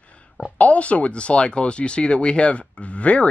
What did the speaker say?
Also with the slide closed, you see that we have very